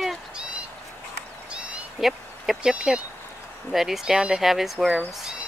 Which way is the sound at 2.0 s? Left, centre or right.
Centre.